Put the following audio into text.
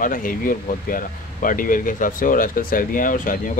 Heavy और बहुत प्यारा पार्टी वेयर के हिसाब से। और आजकल सर्दियाँ हैं और शादियों का।